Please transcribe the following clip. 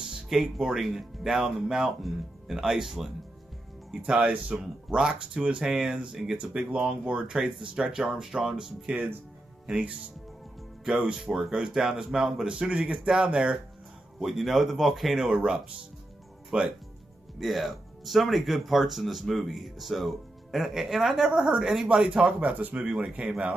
Skateboarding down the mountain in Iceland. He ties some rocks to his hands and gets a big longboard, trades the Stretch Armstrong to some kids, and he goes for it, goes down this mountain. But as soon as he gets down there, what you know, the volcano erupts. But yeah, so many good parts in this movie. So, and I never heard anybody talk about this movie when it came out.